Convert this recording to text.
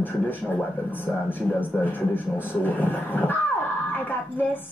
Traditional weapons. She does the traditional sword. Oh, I got this.